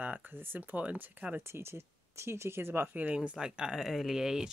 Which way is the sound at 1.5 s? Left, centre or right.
Right.